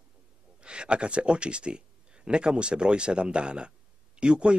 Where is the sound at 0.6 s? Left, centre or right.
Right.